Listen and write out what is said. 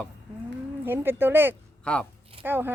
เห็นเป็นตัวเลข ครับ 95